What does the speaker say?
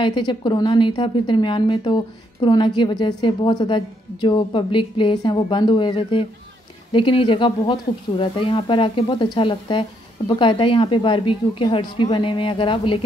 आए थे जब कोरोना नहीं था, फिर दरमियान में तो कोरोना की वजह से बहुत ज़्यादा जो पब्लिक प्लेस हैं वो बंद हुए हुए थे। लेकिन ये जगह बहुत खूबसूरत है, यहाँ पर आके बहुत अच्छा लगता है। बाकायदा यहाँ पे बारबेक्यू के हट्स भी बने हुए हैं, अगर आप लेकिन।